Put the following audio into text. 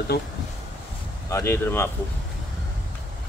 हूँ, आ जाए इधर मैं आपको।